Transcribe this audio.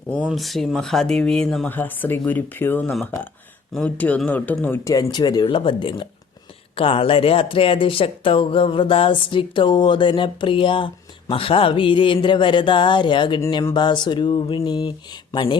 ഓം ശ്രീ മഹാദേവി നമഃ. ശ്രീ ഗുരുഭ്യോ നമഃ. 101 തൊട്ട് 105 വരെയുള്ള പദ്യങ്ങൾ. കാളരാത്രി അതിശക്തൗകവൃതാശ്രിക്തോദനപ്രിയ മഹാവീരേന്ദ്ര വരദാരാഗണ്യംബാ സ്വരൂപിണി മണി.